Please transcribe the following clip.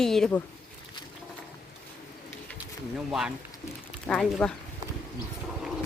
เด้อผู้ น้ำหวาน หวานอยู่บ่